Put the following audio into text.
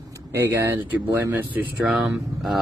Hey guys, it's your boy Mr. Strum.